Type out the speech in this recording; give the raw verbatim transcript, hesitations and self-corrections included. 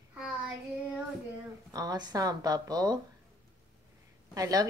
How do you do? Awesome, Bubble. I love